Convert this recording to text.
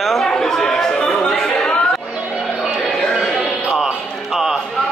Ah.